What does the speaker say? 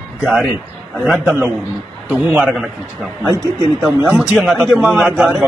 Gare, a ga na dalla wurnu, tonŋu ŋa ra ga na kincigan. Ay ke keni tamu ya. Kincigan ŋa ta tonŋu ŋa ta.